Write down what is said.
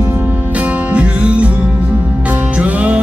You.